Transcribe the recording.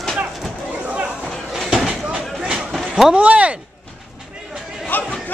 Pummel in!